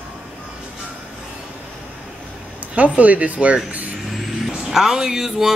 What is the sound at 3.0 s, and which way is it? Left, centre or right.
Speech, right.